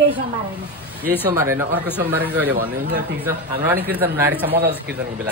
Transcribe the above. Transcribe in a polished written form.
यही सोमबार होइन, अर्को सोमबार कहिले भन्दै हुन्छ। ठिक छ, हाम्रो अनि कीर्तन हुन आँटेको छ, मजा आउँछ कीर्तनको बेला।